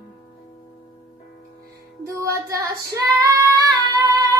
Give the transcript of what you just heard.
Duata.